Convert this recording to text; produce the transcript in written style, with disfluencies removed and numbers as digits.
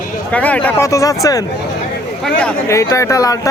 কাকা, এটা কত যাচ্ছেন? এইটা, এটা লালটা।